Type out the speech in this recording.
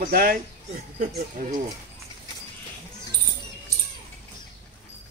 બધાય. જુઓ.